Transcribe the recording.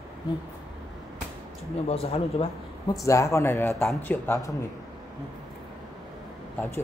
Chúng em báo giá luôn cho bác. Mức giá con này là 8.800.000. 8 triệu.